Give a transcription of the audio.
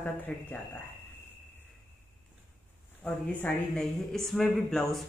का थ्रेड ज़्यादा है। और ये साड़ी नई है, इसमें भी ब्लाउज।